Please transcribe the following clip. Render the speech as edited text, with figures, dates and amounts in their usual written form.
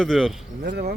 Diyor. Nerede lan?